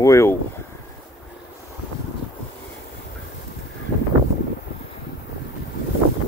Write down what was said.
Oil.